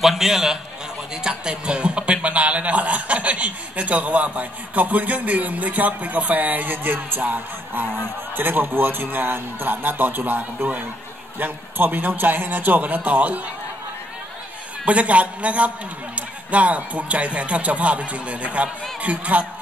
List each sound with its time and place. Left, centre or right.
0.0 s a man's voice: centre
1.1 s a man's voice: centre; by 13.4 s right
14.9 s a man's voice: right